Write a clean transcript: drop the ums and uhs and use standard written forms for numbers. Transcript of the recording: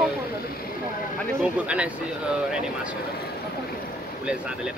Concours anesthésie réanimation la pour les gens de l'état.